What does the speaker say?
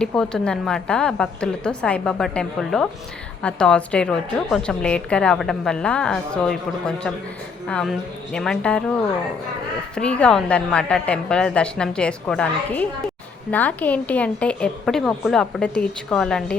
నిండిపోతుందన్నమాట భక్తులతో సాయిబాబా టెంపుల్లో. ఆ థర్స్డే రోజు కొంచెం లేట్గా రావడం వల్ల సో ఇప్పుడు కొంచెం ఏమంటారు ఫ్రీగా ఉందన్నమాట టెంపుల్ దర్శనం చేసుకోవడానికి. నాకేంటి అంటే ఎప్పటి మొక్కులు అప్పుడే తీర్చుకోవాలండి.